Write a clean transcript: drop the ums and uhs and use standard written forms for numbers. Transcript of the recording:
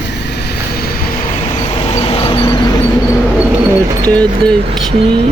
হেঁটে দেখি।